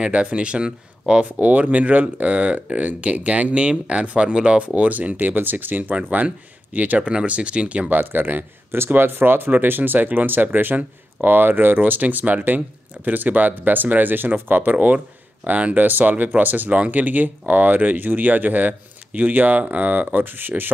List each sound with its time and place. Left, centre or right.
0.0 s speech: right
1.4 s speech: right
4.7 s speech: right
5.9 s speech: right
7.1 s speech: right
7.9 s speech: right
8.7 s speech: right